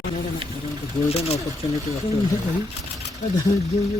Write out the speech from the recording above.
Golden opportunity.